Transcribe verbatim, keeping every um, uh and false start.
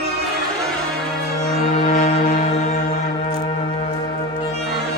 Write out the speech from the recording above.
(no speech)